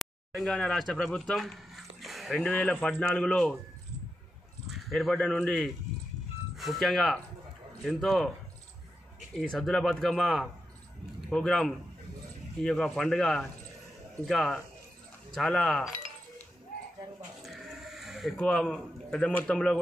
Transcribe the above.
తెలంగాణ రాష్ట్ర ప్రభుత్వం 2014లో ఏర్పడ్డ నుండి ముఖ్యంగా ఎంతో ఈ సద్దుల బతుకమ్మ ప్రోగ్రాం, ఈ యొక్క పండుగ ఇంకా చాలా ఎక్కువ పెద్ద మొత్తంలో.